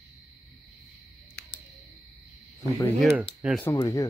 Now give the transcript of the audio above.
Somebody here. There's somebody here.